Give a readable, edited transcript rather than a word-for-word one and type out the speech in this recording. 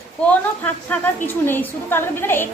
কোনো ফাঁক ফাঁকা কিছু নেই, শুধু কালকে বিকালে।